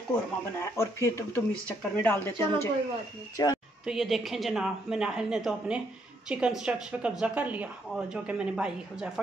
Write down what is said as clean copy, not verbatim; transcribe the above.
कोरमा बनाया और फिर तुम इस चक्कर में डाल देते हो मुझे। कोई बात नहीं। चल तो ये देखें जनाब, मनाहिल ने तो अपने चिकन स्ट्रिप्स पे कब्ज़ा कर लिया और जो कि मैंने भाई हुज़ैफ़ा।